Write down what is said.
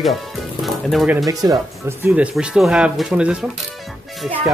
Go. And then we're gonna mix it up. Let's do this. We still have, which one is this one?